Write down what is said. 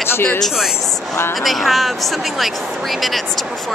Of their choice. Wow. And they have something like 3 minutes to perform.